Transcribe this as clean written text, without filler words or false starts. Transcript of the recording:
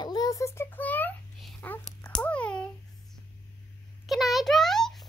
Little Sister Claire? Of course. Can I drive?